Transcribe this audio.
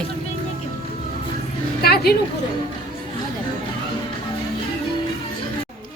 કાઢીનું પૂરે.